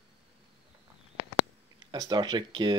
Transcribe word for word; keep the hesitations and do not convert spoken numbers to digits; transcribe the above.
Er Star Trek.